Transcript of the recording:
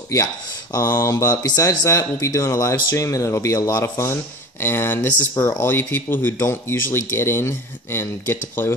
Yeah. But besides that, we'll be doing a live stream, and it'll be a lot of fun. And this is for all you people who don't usually get in and get to play with.